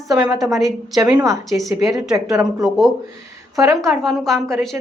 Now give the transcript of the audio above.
સમયમાં તમારી જમીનમાં જેસીબી અને ટ્રેક્ટર અમુક લોકો ફરમ કાઢવાનું કામ કરે છે.